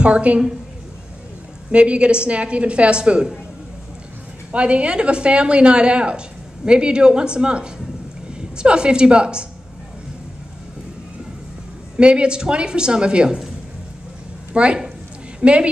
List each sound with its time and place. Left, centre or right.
0.0 s a woman's voice: right
1.7 s a woman's voice: right
4.5 s a woman's voice: right
12.0 s a woman's voice: centre
14.5 s a woman's voice: right